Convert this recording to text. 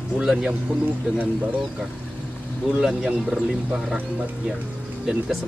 Bulan yang penuh dengan barokah, bulan yang berlimpah rahmatnya dan kesempatan.